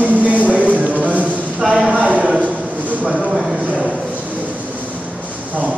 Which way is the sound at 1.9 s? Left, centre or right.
Right.